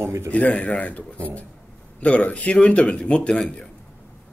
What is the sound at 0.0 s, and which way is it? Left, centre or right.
Speech, right.